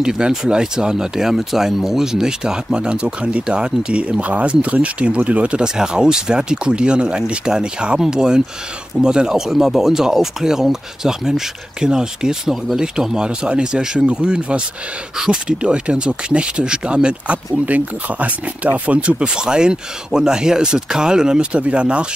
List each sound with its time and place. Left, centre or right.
0.0 s speech: centre